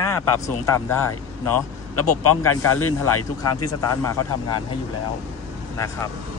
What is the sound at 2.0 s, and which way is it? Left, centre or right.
Speech, left.